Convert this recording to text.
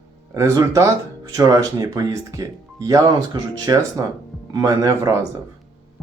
Результат вчорашньої поїздки, я вам скажу чесно, мене вразив.